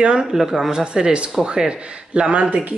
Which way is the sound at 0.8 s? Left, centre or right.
Centre.